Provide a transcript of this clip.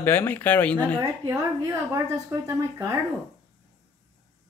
É mais caro ainda, né? Agora é pior, viu? Agora as coisas tá mais caro.